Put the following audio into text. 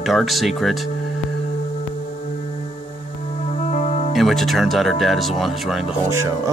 Dark secret in which it turns out her dad is the one who's running the whole show.